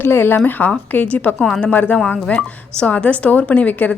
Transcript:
எல்லாமே half KG பக்கம் அந்த மாதிரி தான் வாங்குவேன். ஸோ அதை ஸ்டோர் பண்ணி வைக்கிறது.